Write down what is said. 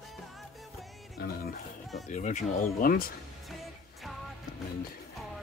And then you got the original old ones. And